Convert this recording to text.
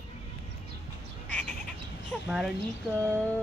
મારો દીકરો.